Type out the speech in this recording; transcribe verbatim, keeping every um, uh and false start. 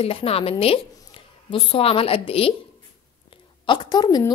اللي إحنا عملناه. بصوا عمل قد إيه، أكتر من.